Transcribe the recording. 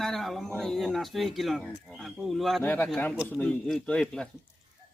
নাই, অলপ মই এই নাচটোৱে শিকি লওঁ, আকৌ ওলোৱাটো। নাই, এটা কাম কৰচোন, এই তই এইফালে আচোন।